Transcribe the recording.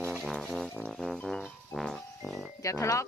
อย่าทะเลาะ